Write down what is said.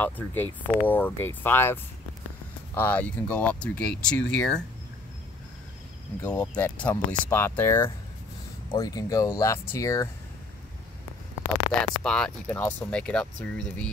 Out through gate 4 or gate 5. You can go up through gate 2 here and go up that tumbly spot there, or you can go left here up that spot. You can also make it up through the V